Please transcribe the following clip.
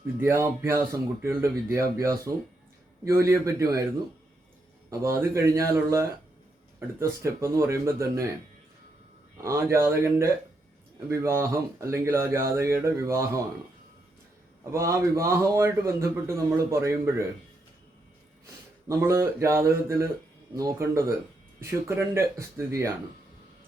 വിദ്യാഭ്യാസം, കുട്ടികളുടെ വിദ്യാഭ്യാസവും ജോലിയെപ്പറ്റിയുമായിരുന്നു. അപ്പോൾ അത് കഴിഞ്ഞാലുള്ള അടുത്ത സ്റ്റെപ്പെന്ന് പറയുമ്പോൾ തന്നെ ആ ജാതകന്റെ വിവാഹം അല്ലെങ്കിൽ ആ ജാതകയുടെ വിവാഹമാണ്. അപ്പോൾ ആ വിവാഹവുമായിട്ട് ബന്ധപ്പെട്ട് നമ്മൾ പറയുമ്പോൾ നമ്മൾ ജാതകത്തിൽ നോക്കേണ്ടത് ശുക്രന്റെ സ്ഥിതിയാണ്.